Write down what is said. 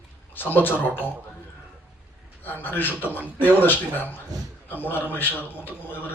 Sampath sir ஆகட்டும், and Harish Uthaman, Devadarshini ma'am, Muna Ramesh sir, Muthu.